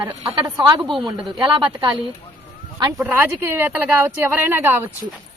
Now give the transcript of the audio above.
అక్కడ సాగు భూమి ఉండదు, ఎలా బతకాలి? అంటే ఇప్పుడు రాజకీయవేత్తలు కావచ్చు, ఎవరైనా కావచ్చు.